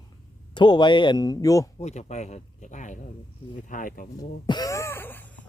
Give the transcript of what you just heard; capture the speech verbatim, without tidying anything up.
โทรไว้อันอยู่ โอ้ยจะไปเหรอจะได้แล้วไปถ่ายต่อมันโอ้